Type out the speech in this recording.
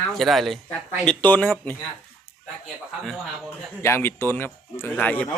ใช้ได้เลย จัดไป บิดตูนนะครับนี่ ตาเกียบประคำโทรหาผมเนี่ย ยางบิดตูนครับเฟืองท้ายเอฟ